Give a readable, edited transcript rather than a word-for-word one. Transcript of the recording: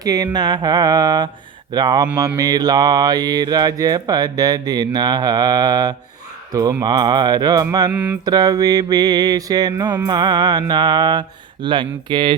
కినహ Rama మిలాయి రజపద దినహ. తుమార Mantra విభీషణు Mana Lankesh.